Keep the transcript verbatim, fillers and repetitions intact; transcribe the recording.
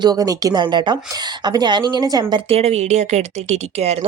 ഇതുമൊക്കെ നിൽക്കുന്നുണ്ട് കേട്ടോ. അപ്പോൾ ഞാനിങ്ങനെ ചെമ്പരത്തിയുടെ വീഡിയോ ഒക്കെ എടുത്തിട്ടിരിക്കുമായിരുന്നു.